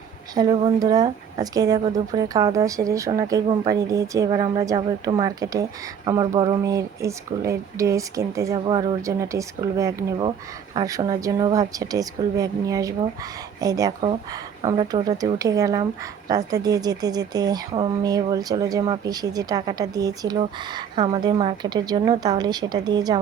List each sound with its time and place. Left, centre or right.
0.3 s speech: centre